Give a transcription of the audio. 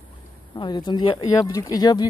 Говорит, он яблоки.